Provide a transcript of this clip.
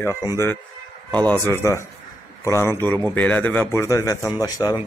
Yaxındır. Hal-hazırda buranın durumu belədir və burada vətəndaşların.